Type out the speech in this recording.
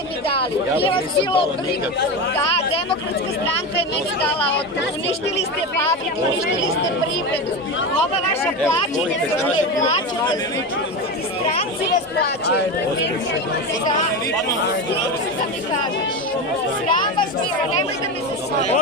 Mi dali, nije vas bilo briga. Da, Demokratska stranka je meni dala otkaz. Uništili ste fabriku, uništili ste privredu. Ova vaša plaćanja su što je plaćate, znači, i stranci vas plaćaju. Da, slično da mi kažeš. Sram vas bilo, nemoj da me se smiješ.